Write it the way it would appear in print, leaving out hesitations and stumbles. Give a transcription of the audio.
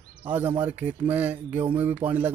आज हमारे खेत में गेहूं में भी पानी लग।